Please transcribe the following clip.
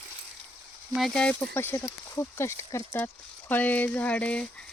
माझे आई पप्पा शेतात खूप कष्ट करतात. फळे, झाडे.